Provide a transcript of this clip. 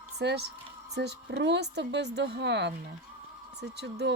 Це ж просто бездоганно. Це чудово.